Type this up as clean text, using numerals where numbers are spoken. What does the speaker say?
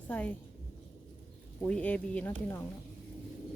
ใส่ ปุ๋ย AB เนาะพี่น้องเนาะ